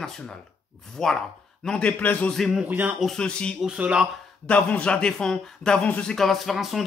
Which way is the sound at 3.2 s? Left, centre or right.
Left.